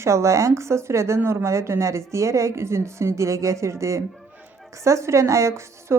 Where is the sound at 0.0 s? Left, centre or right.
Right.